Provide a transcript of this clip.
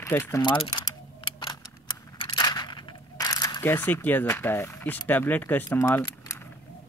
का इस्तेमाल कैसे किया जाता है? इस टैबलेट का इस्तेमाल।